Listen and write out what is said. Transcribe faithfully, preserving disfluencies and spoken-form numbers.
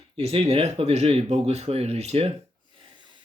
Jeżeli raz powierzyłeś Bogu swoje życie,